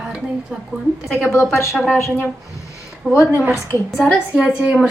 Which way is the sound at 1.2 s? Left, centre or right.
Left.